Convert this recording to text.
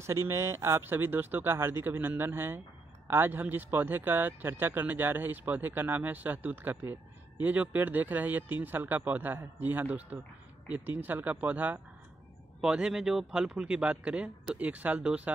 Nursery में आप सभी दोस्तों का हार्दिक अभिनंदन है। आज हम जिस पौधे का चर्चा करने जा रहे हैं, इस पौधे का नाम है शहतूत का पेड़। ये जो पेड़ देख रहे हैं ये 3 साल का पौधा है। जी हाँ दोस्तों, ये 3 साल का पौधा। पौधे में जो फल फूल की बात करें तो 1 साल, 2 साल।